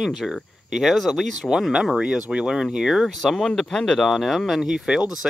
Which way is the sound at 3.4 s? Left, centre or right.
Centre.